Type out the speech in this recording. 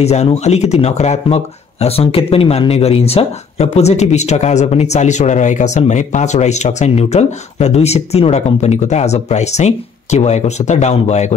जानु अलिकति नकारात्मक संकेत पनि मान्ने गरिन्छ। र पोजिटिभ स्टक आज पनि 40वटा रहेका छन् भने 5वटा स्टक चाहिँ न्युट्रल र 203वटा कम्पनीको त आज प्राइस चाहिँ के भएको छ त डाउन भएको।